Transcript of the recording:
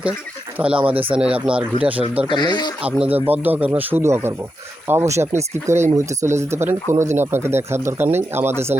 তাহলে আমাদের চ্যানেলে আপনার ঘুরে আসার দরকার নেই। আপনাদের বদদোয়া করবো, সুদোয়া করবো। অবশ্যই আপনি স্কিপ করে এই মুহূর্তে চলে যেতে পারেন, কোনো দিন আপনাকে দেখার দরকার নেই আমাদের চ্যানেল।